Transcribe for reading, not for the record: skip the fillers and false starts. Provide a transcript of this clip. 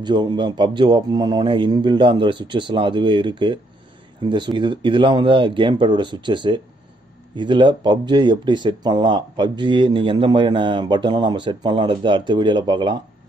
PUBG open பண்ணோடனே இன்பில்டாக அந்த சுவிட்சஸ்லாம் அதுவே இருக்குது. இதெல்லாம் வந்து கேம் பேடோட சுவிட்சஸ்ஸு. இதில் பப்ஜியை எப்படி செட் பண்ணலாம், பப்ஜியை நீங்கள் எந்த மாதிரியான பட்டன்லாம் நம்ம செட் பண்ணலான்றது அடுத்த வீடியோவில் பார்க்கலாம்.